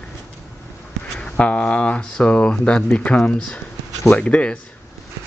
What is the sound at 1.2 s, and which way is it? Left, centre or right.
Speech, centre.